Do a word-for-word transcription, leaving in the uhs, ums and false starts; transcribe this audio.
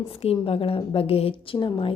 ಸ್ಕೀಮ್ಗಳ ಬಗ್ಗೆ ಹೆಚ್ಚಿನ ಮಾಹಿತಿ.